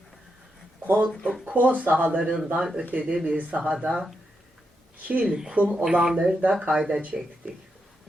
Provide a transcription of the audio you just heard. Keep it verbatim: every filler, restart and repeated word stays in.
Ko, ko sahalarından ötede bir sahada kil kum olanları da kayda çektik.